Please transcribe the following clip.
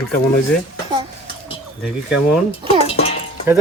কেমন হয়েছে দেখি কেমন।